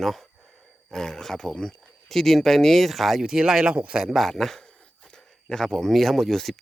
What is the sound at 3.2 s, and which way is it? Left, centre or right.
Speech, centre.